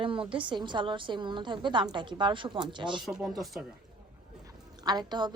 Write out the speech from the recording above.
মধ্যে same salwar same ওড়না থাকবে। দামটা কি 1250? 1250 টাকা। আরেকটা হবে।